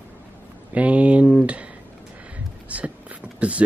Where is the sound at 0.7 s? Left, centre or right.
Centre.